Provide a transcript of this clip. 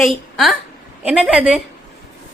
ஆ, என்னது அது?